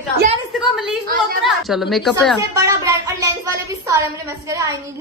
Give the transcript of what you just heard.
यार इसको मनीष मल्होत्रा। चलो मेकअप पे सबसे बड़ा ब्रांड और लेंस वाले भी सारे मुझे मैसेज करे, I need.